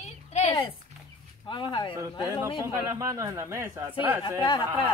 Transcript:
Tres. Vamos a ver. Pero ustedes no pongan las manos en la mesa. Atrás, sí, atrás, atrás.